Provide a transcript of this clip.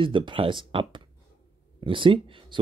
The price up. You see? So